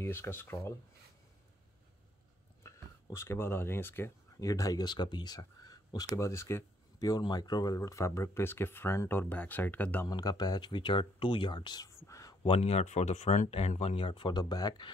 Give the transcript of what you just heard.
ये इसका स्क्रॉल। उसके बाद आ जाएं इसके, ये 2.5 गज का पीस है। उसके बाद इसके pure micro velvet fabric पे इसके फ्रंट और बैक साइड का दामन का patch, which are 2 yards, 1 yard for the front and 1 yard for the back.